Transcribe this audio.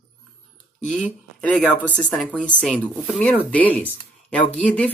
E é legal vocês estarem conhecendo. O primeiro deles é o Guia.